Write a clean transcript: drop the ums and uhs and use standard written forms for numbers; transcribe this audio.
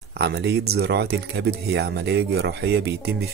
عملية زراعة الكبد هي عملية جراحية بيتم.